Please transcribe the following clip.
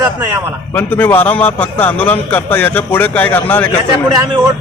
जात नाही आम्हाला. पण तुम्ही वारंवार फक्त आंदोलन करता, याच्या पुढे काय करणार आहे का तुम्ही? याच्या पुढे आम्ही.